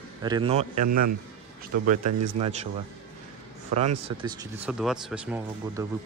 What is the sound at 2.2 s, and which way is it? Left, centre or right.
Speech, centre.